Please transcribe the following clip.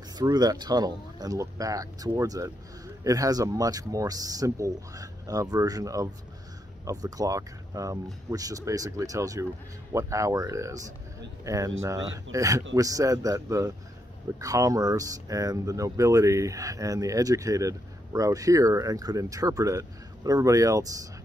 Through that tunnel and look back towards it. It has a much more simple version of the clock, which just basically tells you what hour it is. And it was said that the commerce and the nobility and the educated were out here and could interpret it, but everybody else